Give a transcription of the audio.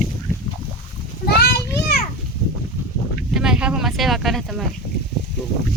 તમારી હાહુમાં સેવા કરે તમારી.